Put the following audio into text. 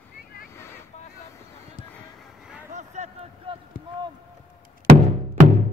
Vastzetten, grote man!